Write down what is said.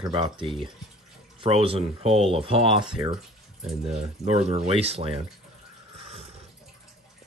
About the frozen hole of Hoth here in the northern wasteland.